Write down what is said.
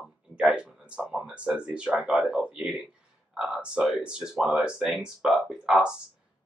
engagement than someone that says the Australian Guide to Healthy Eating. So it's just one of those things. But with us,